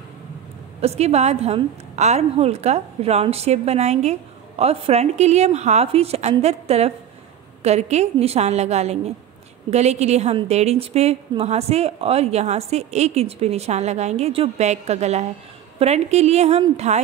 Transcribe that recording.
उसके बाद हम आर्म होल का राउंड शेप बनाएंगे और फ्रंट के लिए हम हाफ इंच अंदर तरफ करके निशान लगा लेंगे। गले के लिए हम 1.5 इंच पे वहाँ से और यहाँ से 1 इंच पे निशान लगाएंगे जो बैक का गला है। फ्रंट के लिए हम 2.5